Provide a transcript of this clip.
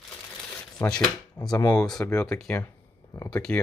Значить, замовив собі отакі.